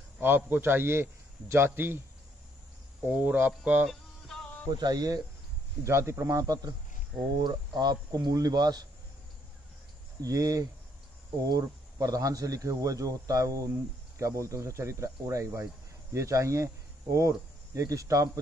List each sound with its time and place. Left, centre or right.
0.5 s speech: right
3.1 s speech: centre
3.9 s music: centre
4.6 s speech: right
5.9 s speech: right
7.3 s speech: right
10.2 s speech: right